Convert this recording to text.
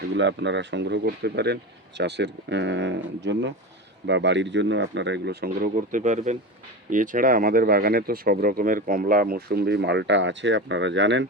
এগুলো আপনারা সংগ্রহ করতে পারেন চাষের জন্য বা বাড়ির জন্য আপনারা এগুলো সংগ্রহ করতে পারবেন। এছাড়া আমাদের বাগানে তো সব রকমের কমলা, মৌসুম্বি, মালটা আছে, আপনারা জানেন।